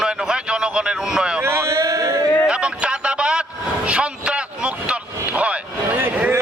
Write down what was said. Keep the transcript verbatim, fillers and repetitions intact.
উন্নয়ন হয়, জনগণের উন্নয়ন হয় এবং চাঁদাবাজ সন্ত্রাস মুক্ত হয়।